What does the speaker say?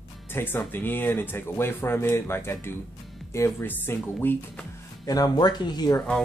Take something in and take away from it like I do every single week. And I'm working here on